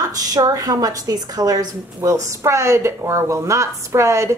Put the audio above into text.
Not sure how much these colors will spread or will not spread.